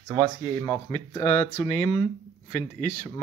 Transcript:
Sowas hier eben auch mitzunehmen, finde ich,